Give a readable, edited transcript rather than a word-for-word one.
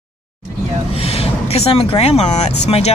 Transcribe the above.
Because I'm a grandma. It's my job.